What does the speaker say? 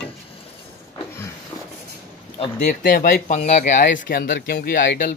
अब देखते हैं भाई पंगा क्या है इसके अंदर, क्योंकि आइडल।